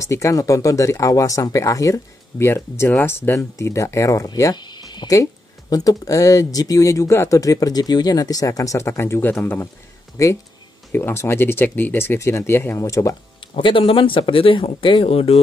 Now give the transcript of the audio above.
Pastikan tonton dari awal sampai akhir biar jelas dan tidak error ya. Oke, untuk GPU-nya juga atau driver GPU-nya nanti saya akan sertakan juga teman-teman. Oke, yuk langsung aja dicek di deskripsi nanti ya yang mau coba. Oke teman-teman, seperti itu ya. Oke, udah.